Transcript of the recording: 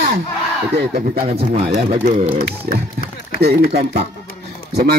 Oke, tepuk tangan semua ya, bagus ya. Oke, ini kompak. Semangat.